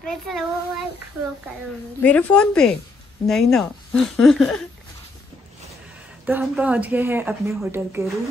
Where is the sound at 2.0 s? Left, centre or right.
Centre.